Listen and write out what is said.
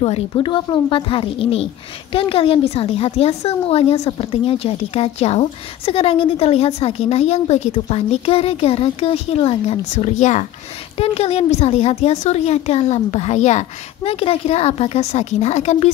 2024 hari ini. Dan kalian bisa lihat ya, semuanya sepertinya jadi kacau. Sekarang ini terlihat Sakinah yang begitu panik gara-gara kehilangan Surya. Dan kalian bisa lihat ya, Surya dalam bahaya. Nah, kira-kira apakah Sakinah akan bisa